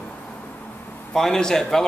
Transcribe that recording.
Find us at